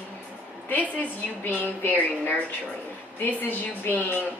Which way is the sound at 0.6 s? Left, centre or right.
Left.